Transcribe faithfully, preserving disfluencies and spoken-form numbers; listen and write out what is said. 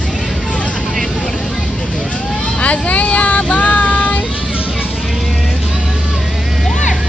Azaya, bye!